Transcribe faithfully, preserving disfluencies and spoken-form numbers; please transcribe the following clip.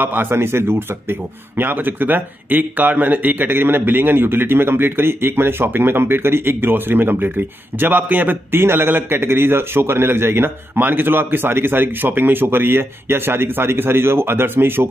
आप आसानी से लूट सकते हो। यहाँ पर चेक करते हैं, एक कार्ड मैंने एक कैटेगरी मैंने billing and utility में कंप्लीट करी, एक मैंने शॉपिंग में कंप्लीट करी, एक ग्रोसरी में कंप्लीट करी। जब आपके यहाँ पे तीन अलग अलग कैटेगरीज शो करने लग जाएगी ना, मान के चलो आपकी सारी की सारी शॉपिंग में शो कर रही है या सारी की सारी की सारी जो है वो अदर्स में ही शो।